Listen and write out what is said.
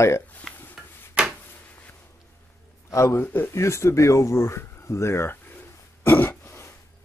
It. It used to be over there.